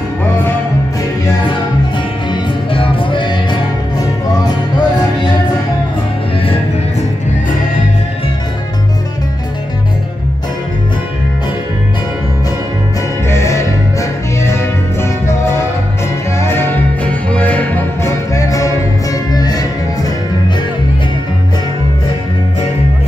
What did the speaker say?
¿Cómo te llamas, linda morena? Con toda mi alma le pregunté. Qué linda tienes toda tu cara, tu hermoso pelo de.